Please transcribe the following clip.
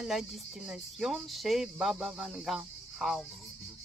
La destination chez Baba Vanga House.